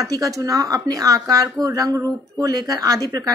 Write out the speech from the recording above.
हाथी का चुनाव अपने आकार को, रंग रूप को लेकर आदि प्रकार।